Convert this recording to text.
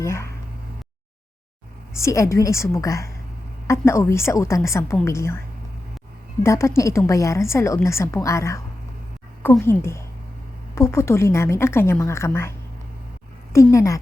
Si Edwin ay sumugal at nauwi sa utang na 10 milyon. Dapat niya itong bayaran sa loob ng 10 araw. Kung hindi, puputulin namin ang kanyang mga kamay. Tingnan natin.